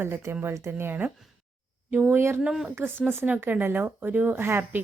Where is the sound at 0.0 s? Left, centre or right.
Right.